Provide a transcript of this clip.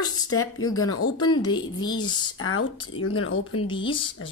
First step, you're gonna open these out. You're gonna open these, as